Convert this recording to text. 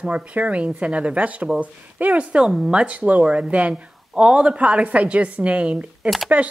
More purines than other vegetables, they are still much lower than all the products I just named, especially.